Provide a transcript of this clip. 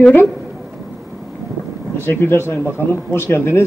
Ediyorum. Teşekkürler Sayın Bakanım. Hoş geldiniz.